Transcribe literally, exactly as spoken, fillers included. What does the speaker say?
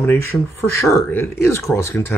For sure, it is cross-contamination.